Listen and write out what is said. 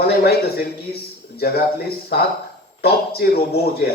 तुम्हाला हे माहित असेल की जगातले 7 टॉपचे रोबो जे.